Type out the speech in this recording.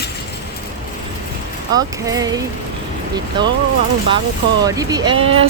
Okay. Ito ang bangko, DBS.